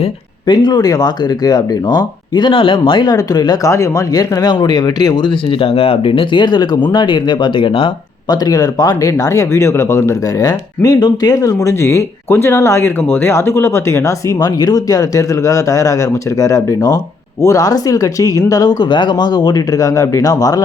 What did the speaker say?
பெண்களுடைய வாக்கு இருக்கு அப்படின்னும், இதனால மயிலாடுதுறையில் காளியம்மாள் ஏற்கனவே அவங்களுடைய வெற்றியை உறுதி செஞ்சுட்டாங்க அப்படின்னு தேர்தலுக்கு முன்னாடி இருந்தே பார்த்தீங்கன்னா பத்திரிகையாளர் பாண்டே நிறைய வீடியோக்களை பகிர்ந்திருக்காரு. மீண்டும் தேர்தல் முடிஞ்சு கொஞ்ச நாள் ஆகியிருக்கும் போதே அதுக்குள்ள பார்த்தீங்கன்னா சீமான் 26 தேர்தலுக்காக தயாராக ஆரம்பிச்சிருக்காரு அப்படின்னும், ஒரு அரசியல் கட்சி இந்த அளவுக்கு வேகமாக ஓடிட்டு இருக்காங்க அப்படின்னா வரலாறு.